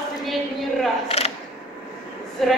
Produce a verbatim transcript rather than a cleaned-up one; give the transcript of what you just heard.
Последний раз.